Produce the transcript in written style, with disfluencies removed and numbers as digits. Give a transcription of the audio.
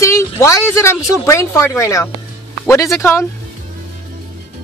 See, why is it I'm so brain farting right now? What is it called?